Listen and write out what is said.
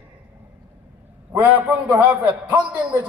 We are going to have a thumping majority.